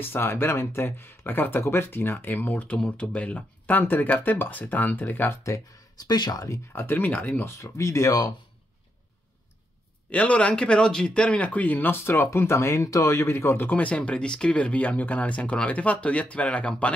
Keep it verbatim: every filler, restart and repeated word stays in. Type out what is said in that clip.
Questa è veramente la carta copertina, è molto molto bella. Tante le carte base, tante le carte speciali a terminare il nostro video. E allora anche per oggi termina qui il nostro appuntamento. Io vi ricordo come sempre di iscrivervi al mio canale se ancora non l'avete fatto, di attivare la campanella.